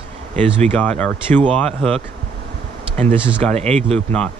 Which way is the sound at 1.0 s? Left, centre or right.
Centre.